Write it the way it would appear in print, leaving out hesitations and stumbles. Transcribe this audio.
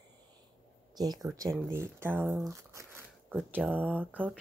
Ces kuv tseem ntim tau kuv cov khaub.